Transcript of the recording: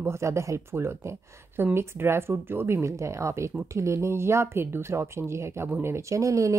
बहुत ज़्यादा हेल्पफुल होते हैं। तो mix dry fruit जो भी मिल जाए आप एक मुट्ठी ले लें, या फिर दूसरा ऑप्शन ये है कि आप भुने हुए चने ले लें।